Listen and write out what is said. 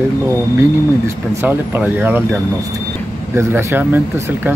Es lo mínimo indispensable para llegar al diagnóstico. Desgraciadamente es el cáncer.